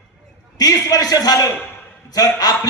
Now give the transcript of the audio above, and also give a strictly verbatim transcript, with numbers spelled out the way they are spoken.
तीस वर्ष झालं जर आपल्या.